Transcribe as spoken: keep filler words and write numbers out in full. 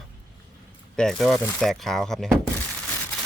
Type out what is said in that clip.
แตกแต่ว่าเป็นแตกขาวครับนี่ครับ